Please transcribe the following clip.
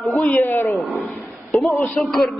Ugu yeero uma uusan kordhin.